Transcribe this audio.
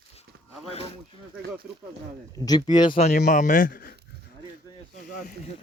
Dawaj, bo musimy tego trupa znaleźć. GPS-a nie mamy. Mariusz, to nie są żarty, że